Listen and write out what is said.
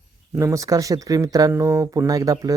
नमस्कार शेतकरी मित्रांनो, पुन्हा एकदा आपलं.